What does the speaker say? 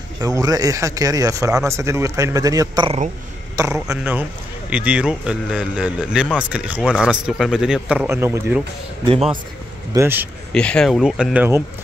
والرائحه كريهة. فالعناصر ديال الوقاية المدنية اضطروا انهم يديروا les masques. الاخوان، عناصر الوقاية المدنية اضطروا انهم يديروا les masques باش يحاولوا انهم.